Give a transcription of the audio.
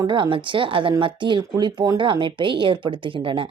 அமைச்சு அதன் மத்தியில் குழி போன்ற அமைப்பை ஏற்படுத்துகின்றன.